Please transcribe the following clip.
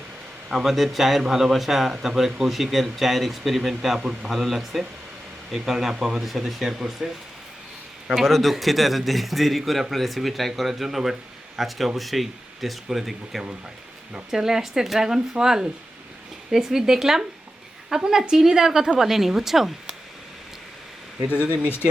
আমাদের চায়ের ভালোবাসা, তারপরে কৌশিকের চায়ের এক্সপেরিমেন্টটা আপুর ভালো লাগছে, এই কারণে আপু আমাদের সাথে শেয়ার করছে। আবারও দুঃখিত এত দেরি দেরি করে আপনার রেসিপি ট্রাই করার জন্য, বাট আজকে অবশ্যই টেস্ট করে দেখবো কেমন হয়। নাও। চলে আসছে ড্রাগন ফল। রেসিপি দেখলাম, আপু না চিনি দেওয়ার কথা বলেনি, বুঝছো? এটা যদি মিষ্টি।